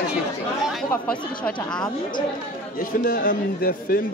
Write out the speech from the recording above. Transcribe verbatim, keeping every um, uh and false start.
Worauf freust du dich heute Abend? Ja, ich finde, ähm, der Film